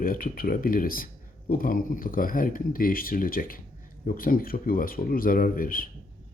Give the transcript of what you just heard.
Tutturabiliriz. Bu pamuk mutlaka her gün değiştirilecek. Yoksa mikrop yuvası olur, zarar verir.